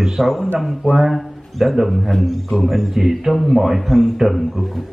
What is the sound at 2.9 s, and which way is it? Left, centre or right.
Speech, centre.